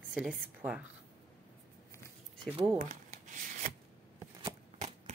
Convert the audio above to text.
C'est l'espoir. C'est beau, hein?